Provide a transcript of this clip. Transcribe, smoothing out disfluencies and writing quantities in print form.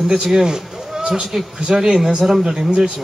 근데 지금 솔직히 그 자리에 있는 사람들도 힘들지만.